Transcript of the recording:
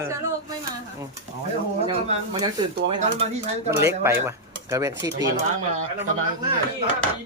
เชื้อโรคไม่มาค่ะ มันยังตื่นตัวไม่ทัน มันเล็กไปว่ะกระเวนซี่ตีน ล้างมากำลัง